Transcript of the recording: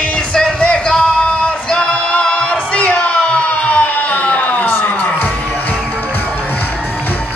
Cendejas García.